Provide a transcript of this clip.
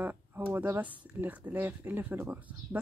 هو ده بس الاختلاف اللي في الغرزة. بس.